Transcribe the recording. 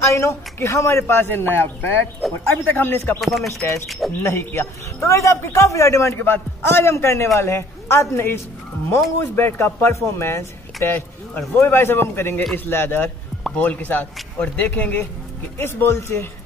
I know कि हमारे पास है नया बैट और अभी तक हमने इसका परफॉर्मेंस टेस्ट नहीं किया। तो गाइस आपकी काफी ज्यादा डिमांड के बाद आज हम करने वाले हैं अपने इस मंगूस बैट का परफॉर्मेंस टेस्ट, और वो भी भाई साहब हम करेंगे इस लेदर बॉल के साथ और देखेंगे कि इस बॉल से।